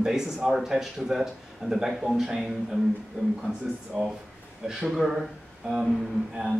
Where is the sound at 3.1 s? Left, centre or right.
Right.